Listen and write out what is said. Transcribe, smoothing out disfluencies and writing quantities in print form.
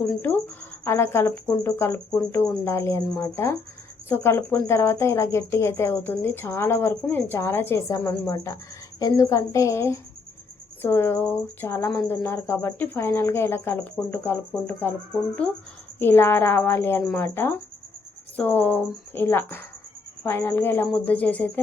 ఉంటూ అలా కలుపుకుంటూ కలుపుకుంటూ ఉండాలి అన్నమాట. సో కలుపుకున్న తర్వాత ఇలా గట్టిగా అయితే అవుతుంది. చాలా వరకు మేము చాలా చేసామన్నమాట. ఎందుకంటే సో చాలామంది ఉన్నారు కాబట్టి ఫైనల్గా ఇలా కలుపుకుంటూ కలుపుకుంటూ కలుపుకుంటూ ఇలా రావాలి అన్నమాట. సో ఇలా ఫైనల్గా ఇలా ముద్ద చేసి అయితే.